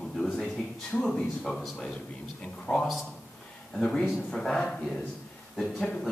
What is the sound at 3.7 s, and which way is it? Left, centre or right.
A man's voice, centre.